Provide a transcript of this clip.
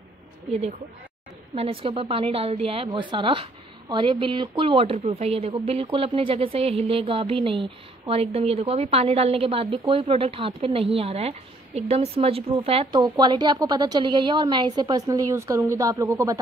ये देखो मैंने इसके ऊपर पानी डाल दिया है बहुत सारा, और ये बिल्कुल वाटरप्रूफ है। ये देखो बिल्कुल अपनी जगह से ये हिलेगा भी नहीं। और एकदम ये देखो अभी पानी डालने के बाद भी कोई प्रोडक्ट हाथ पे नहीं आ रहा है, एकदम स्मज प्रूफ है। तो क्वालिटी आपको पता चली गई है और मैं इसे पर्सनली यूज़ करूँगी तो आप लोगों को बता।